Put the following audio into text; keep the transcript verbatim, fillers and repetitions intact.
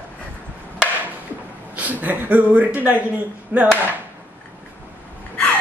ഉരുട്ടിണ്ടാക്കിനി. എന്നാ.